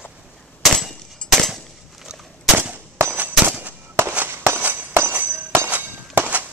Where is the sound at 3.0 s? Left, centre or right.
Right.